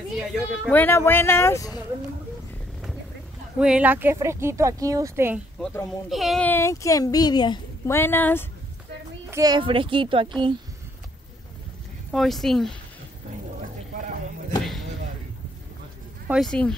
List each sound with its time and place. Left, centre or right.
0.7 s speech: centre
3.5 s speech: centre
5.6 s speech: centre
9.3 s a child's voice: centre
12.1 s speech: centre
14.6 s a sound: centre
16.3 s speech: centre